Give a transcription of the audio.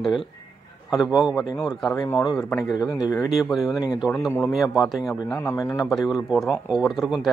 அது போக பார்த்திங்கன்னா ஒரு கறவை மாடும் விற்பனைக்கு இருக்குது. இந்த வீடியோ பதிவு வந்து நீங்கள் தொடர்ந்து முழுமையாக பார்த்தீங்க அப்படின்னா நம்ம என்னென்ன பதிவுகள் போடுறோம், ஒவ்வொருத்தருக்கும்.